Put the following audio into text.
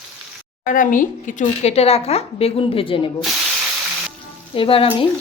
আর আমি কিছু কেটে রাখা বেগুন ভেজে নেব। এবার আমি